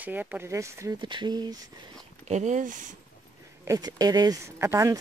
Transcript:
See it, but it is through the trees. It is abandoned.